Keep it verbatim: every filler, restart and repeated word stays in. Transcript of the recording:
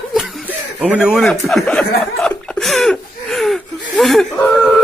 Omune, omune.